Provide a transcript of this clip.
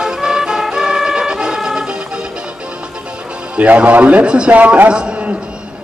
Er war letztes Jahr am ersten.